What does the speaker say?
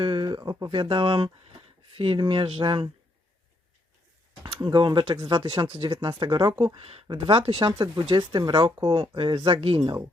Opowiadałam w filmie, że gołąbeczek z 2019 roku w 2020 roku zaginął.